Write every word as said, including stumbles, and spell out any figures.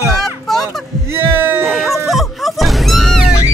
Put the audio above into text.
Papa. Yeah! Nee, hou vol, hou vol.